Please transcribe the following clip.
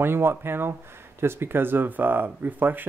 20 watt panel just because of reflection.